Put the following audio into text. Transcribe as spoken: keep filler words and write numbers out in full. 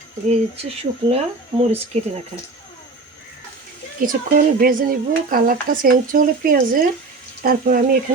দিয়ে দিচ্ছি শুকনা মরিচ কেটে রাখা। কিছুক্ষণ ভেজে নিব, কালারটা চেঞ্জ হলে পেঁয়াজের। তারপর আমি এখানে।